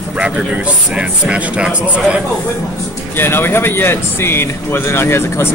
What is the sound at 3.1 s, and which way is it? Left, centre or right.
Speech, left.